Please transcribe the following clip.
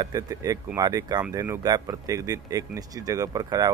थे। एक कुमारी कामधेनु गाय प्रत्येक दिन एक निश्चित जगह पर खड़ा।